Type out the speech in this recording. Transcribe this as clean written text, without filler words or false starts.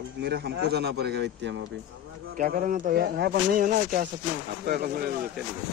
मेरा हमको जाना पड़ेगा ATM अभी। क्या करेंगे तो यहाँ पर नहीं है ना, क्या सकते हैं? आपका अकाउंट में क्या?